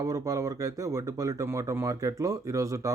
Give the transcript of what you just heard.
50 రూపాయల వరకు అయితే వడ్డిపల్లి టమోటా మార్కెట్లో ఈరోజు టాప్.